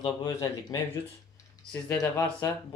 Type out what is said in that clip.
Bu özellik mevcut. Sizde de varsa.